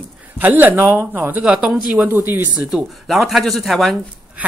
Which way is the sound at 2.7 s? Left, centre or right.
Centre.